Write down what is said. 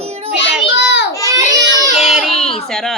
કેરી. સરસ.